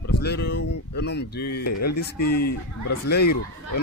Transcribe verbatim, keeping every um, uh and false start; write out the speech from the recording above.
Brasileiro é o nome de. Ele disse que brasileiro é.